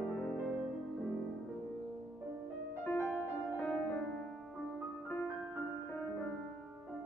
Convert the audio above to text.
(no speech)